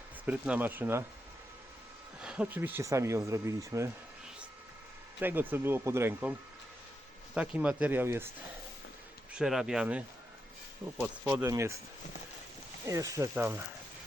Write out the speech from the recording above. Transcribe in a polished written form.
Sprytna maszyna. Oczywiście sami ją zrobiliśmy. Z tego, co było pod ręką. Taki materiał jest przerabiany. Tu pod spodem jest jeszcze tam.